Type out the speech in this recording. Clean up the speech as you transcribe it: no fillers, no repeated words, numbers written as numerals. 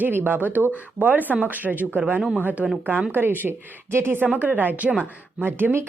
જેવી બાબતો બોર્ડ સમક્ષ રજૂ કરવાનું મહત્વનું કામ કરે છે, જેથી સમગ્ર રાજ્યમાં માધ્યમિક.